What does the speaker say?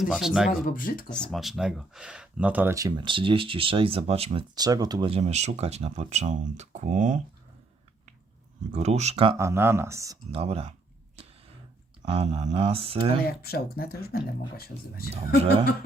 Będę się odzywać, bo brzydko tak. Smacznego. No to lecimy. 36. Zobaczmy, czego tu będziemy szukać na początku. Gruszka, ananas. Dobra. Ananasy. Ale jak przełknę, to już będę mogła się odzywać. Dobrze.